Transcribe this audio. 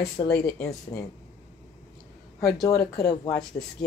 Isolated incident. Her daughter could have watched the skit.